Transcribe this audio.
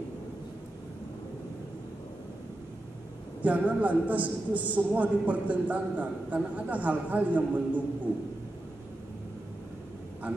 Jangan lantas itu semua dipertentangkan, karena ada hal-hal yang mendukung.